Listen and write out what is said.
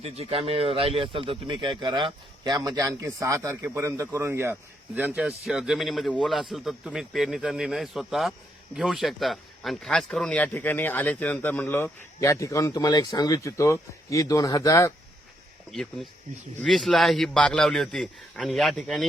त्याची कामे राहिली असेल तर तुम्ही काय करा, ह्या म्हणजे आणखी 6 तारखेपर्यंत करून घ्या. ज्यांच्या जमिनीमध्ये ओल असेल तर तुम्ही पेरणीचा निर्णय स्वतः घेऊ शकता. आणि खास करून या ठिकाणी आल्याच्या नंतर म्हणलं, या ठिकाणी तुम्हाला एक सांगू इच्छितो की 2019-20ला ही बाग लावली होती आणि या ठिकाणी.